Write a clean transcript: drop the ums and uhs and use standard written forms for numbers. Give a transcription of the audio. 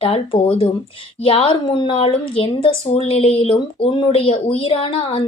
போதும். யார் முன்னாலும் எந்த சூழ்நிலையிலும் உன்னுடைய உயிரான.